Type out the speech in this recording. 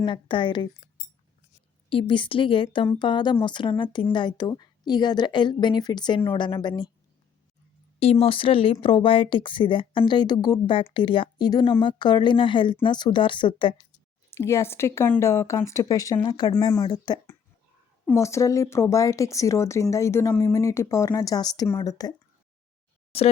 ನಗ್ತಾ ಇರಿ. ಈ ಬಿಸಿಲಿಗೆ ತಂಪಾದ ಮೊಸರನ್ನ ತಿಂದಾಯಿತು. ಈಗ ಅದರ ಹೆಲ್ತ್ ಬೆನಿಫಿಟ್ಸ್ ಏನು ನೋಡೋಣ ಬನ್ನಿ. ಈ ಮೊಸರಲ್ಲಿ ಪ್ರೊಬಯೋಟಿಕ್ಸ್ ಇದೆ, ಅಂದರೆ ಇದು ಗುಡ್ ಬ್ಯಾಕ್ಟೀರಿಯಾ. ಇದು ನಮ್ಮ ಕರುಳಿನ ಹೆಲ್ತ್ನ ಸುಧಾರಿಸುತ್ತೆ, ಗ್ಯಾಸ್ಟ್ರಿಕ್ ಆ್ಯಂಡ್ ಕಾನ್ಸ್ಟಿಪೇಷನ್ನ ಕಡಿಮೆ ಮಾಡುತ್ತೆ. ಮೊಸರಲ್ಲಿ ಪ್ರೊಬಯೋಟಿಕ್ಸ್ ಇರೋದ್ರಿಂದ ಇದು ನಮ್ಮ ಇಮ್ಯುನಿಟಿ ಪವರ್ನ ಜಾಸ್ತಿ ಮಾಡುತ್ತೆ.